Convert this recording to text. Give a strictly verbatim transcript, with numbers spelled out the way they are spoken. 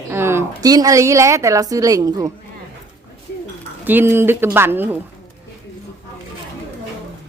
เออจีนอะไรแหล้วแต่เราซื้อเหล่งผู้ จีนดึกดำบรรพ์ผู้